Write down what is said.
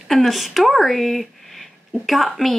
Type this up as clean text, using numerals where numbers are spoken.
And the story got me.